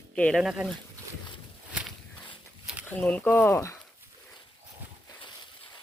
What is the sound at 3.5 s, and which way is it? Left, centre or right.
Speech, left.